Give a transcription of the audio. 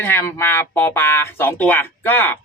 แฮมมาปอปลา2ตัวก็